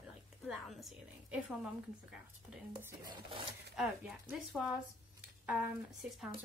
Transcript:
Like that on the ceiling. If my mum can figure out how to put it in the ceiling. Oh yeah, this was £6.